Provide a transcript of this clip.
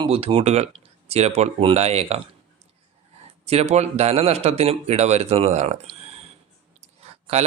ബുദ്ധിമുട്ടുകൾ ചിലപ്പോൾ ഉണ്ടായേക്കാം. ചിലപ്പോൾ ധനനഷ്ടത്തിനും ഇടവരുത്തുന്നതാണ്.